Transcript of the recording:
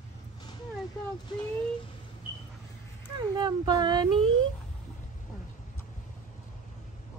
Hi, puppy. Hello, bunny.